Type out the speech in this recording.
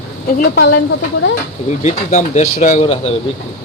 এগুলো পারলেন কত করে? এগুলো বিক্রির দাম 150 টাকা করে রাখা যাবে বিক্রি।